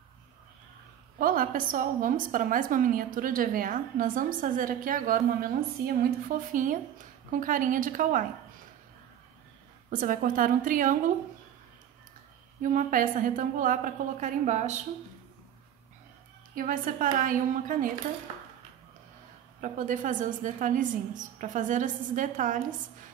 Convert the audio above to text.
Olá pessoal, vamos para mais uma miniatura de EVA. Nós vamos fazer aqui agora uma melancia muito fofinha com carinha de kawaii. Você vai cortar um triângulo e uma peça retangular para colocar embaixo e vai separar aí uma caneta para poder fazer os detalhezinhos. Para fazer esses detalhes,